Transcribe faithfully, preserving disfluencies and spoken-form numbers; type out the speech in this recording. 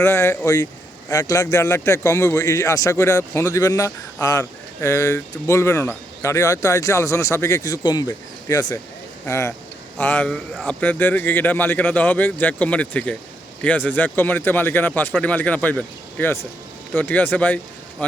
ওই এক লাখ দেড় লাখ টাকা কম হইব এই আশা করে ফোনও দিবেন না আর বলবেনও না। গাড়ি হয়তো আইছে, আলোচনা সাপেক্ষে কিছু কমবে, ঠিক আছে। হ্যাঁ, আর আপনাদের এটা মালিকানা দেওয়া হবে জ্যাক কোম্পানির থেকে, ঠিক আছে। জ্যাক কোম্পানিতে মালিকানা, ফার্স্ট পার্টি মালিকানা পাইবেন, ঠিক আছে। তো ঠিক আছে ভাই।